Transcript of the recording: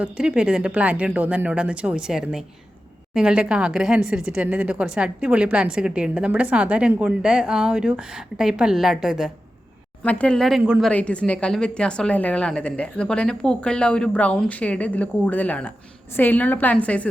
ഒത്തിരി പേര് ഇതിന്റെ പ്ലാന്റ് ഉണ്ടോ എന്ന് എന്നോടന്ന് ചോദിച്ചായിരുന്നേ. നിങ്ങളുടെയൊക്കെ ആഗ്രഹം അനുസരിച്ചിട്ട് തന്നെ ഇതിന്റെ കുറച്ച് അടിപൊളി പ്ലാന്റ്സ് കിട്ടിയിട്ടുണ്ട്. നമ്മുടെ സാധാ രംഗൂണിന്റെ ആ ഒരു ടൈപ്പ് അല്ല കേട്ടോ ഇത്. മറ്റെല്ലാ രംഗൂൺ വെറൈറ്റീസിനേക്കാളും വ്യത്യാസമുള്ള ഇലകളാണ് ഇതിന്റെ. അതുപോലെ തന്നെ പൂക്കളിലെ ആ ഒരു ബ്രൗൺ ഷെയ്ഡ് ഇതിൽ കൂടുതലാണ്. സെയിലിനുള്ള പ്ലാന്റ് സൈസ്.